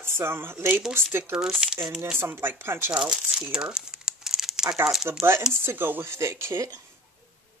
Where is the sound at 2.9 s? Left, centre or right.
Centre.